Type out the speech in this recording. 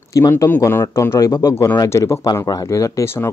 কিমানতম গণতন্ত্ৰ দিৱস বা গণৰাজ্য দিৱস পালন কৰা হয়? 2023 চনৰ।